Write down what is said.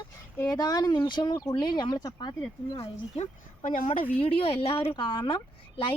ഏതാനും നിമിഷങ്ങൾക്കുള്ളിൽ നമ്മൾ ചപ്പാത്തിൽ എത്തുന്നതായിരിക്കും. അപ്പോൾ നമ്മുടെ വീഡിയോ എല്ലാവരും കാണണം, ലൈക്ക്.